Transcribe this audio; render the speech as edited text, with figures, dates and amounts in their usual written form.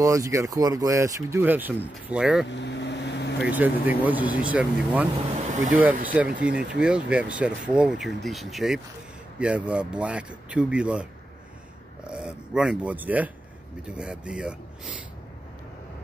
You got a quarter glass. We do have some flare. Like I said, the thing was a Z71. We do have the 17-inch wheels. We have a set of four, which are in decent shape. You have black tubular running boards there. We do have the